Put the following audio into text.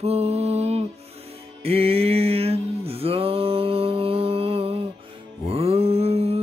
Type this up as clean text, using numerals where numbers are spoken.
In the world.